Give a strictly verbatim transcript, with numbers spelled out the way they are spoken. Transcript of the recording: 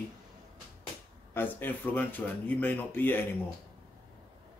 As influential, and you may not be it anymore.